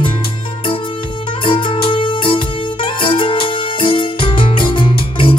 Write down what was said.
(no speech)